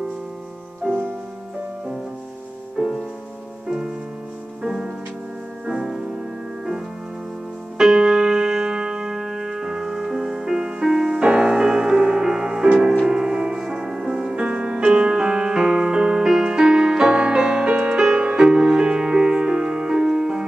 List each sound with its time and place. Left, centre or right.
0.8 s music: right
2.8 s music: centre
5.7 s music: centre
7.7 s music: centre